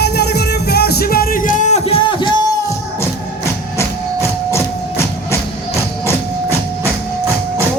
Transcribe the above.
Eller göreyim karşı beri gel gel gel.